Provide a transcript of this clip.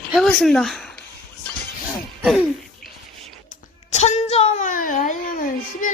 해보겠습니다. 1000점을 하려면 11.